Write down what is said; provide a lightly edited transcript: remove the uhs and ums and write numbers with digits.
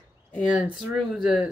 And through the